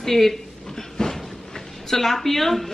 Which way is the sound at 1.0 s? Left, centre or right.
Centre.